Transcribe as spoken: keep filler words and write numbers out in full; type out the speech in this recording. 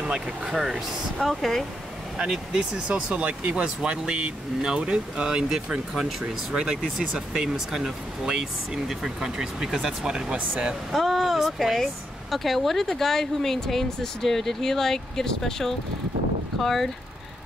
Like a curse. Okay. And it, this is also like, it was widely noted uh, in different countries, right? Like this is a famous kind of place in different countries because that's what it was said. Oh, okay. Place. Okay, what did the guy who maintains this do? Did he like get a special card?